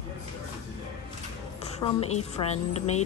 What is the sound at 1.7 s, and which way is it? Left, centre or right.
A woman's voice, centre.